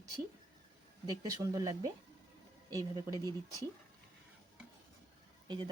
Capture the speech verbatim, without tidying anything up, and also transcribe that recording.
দিচ্ছি, দেখতে সুন্দর লাগবে। এইভাবে করে দিয়ে দিচ্ছি। এই যে।